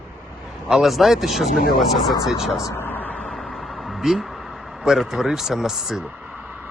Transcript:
Але знаєте, що змінилося за цей час? Біль перетворився на силу.